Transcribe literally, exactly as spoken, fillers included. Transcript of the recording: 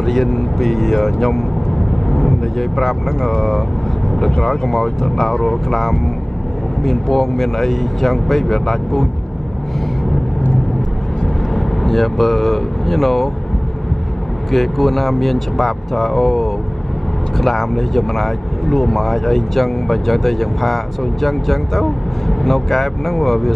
រៀនពីខ្ញុំនិយាយប្រាប់ហ្នឹងទៅក្រោយកុំឲ្យទៅដើររកក្តាមមានពងមានអីចឹងពេកវាដាច់ពូជ។ Yeah, បើ you know គេគួរណាមានច្បាប់ថាអូក្តាមនេះយើងមិនអាចលក់មិនអាចអីអញ្ចឹងបើអញ្ចឹងទៅយើងផាក so អញ្ចឹងអញ្ចឹងទៅនៅកែបហ្នឹងវា។